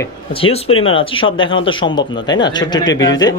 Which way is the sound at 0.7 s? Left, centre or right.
Left.